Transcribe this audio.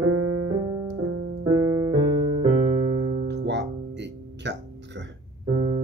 3 et 4.